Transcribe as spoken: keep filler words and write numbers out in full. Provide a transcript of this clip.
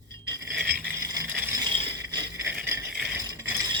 (no speech)